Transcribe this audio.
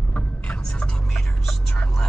In 50 meters, turn left.